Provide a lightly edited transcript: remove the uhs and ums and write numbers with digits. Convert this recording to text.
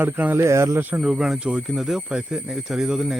എടുക്കുകയാണെങ്കിൽ 7 ലക്ഷം രൂപയാണ് ചോദിക്കുന്നത്. പ്രൈസ് ചെറിയ തോതിൽ.